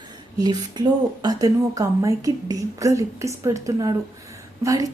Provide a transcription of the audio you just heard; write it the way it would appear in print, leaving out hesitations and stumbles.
లిఫ్ట్లో అతను ఒక అమ్మాయికి డీప్గా లిప్ కిస్ పెడుతున్నాడు. వాడి.